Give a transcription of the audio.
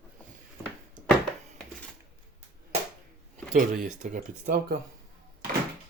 Тоже есть така підставка.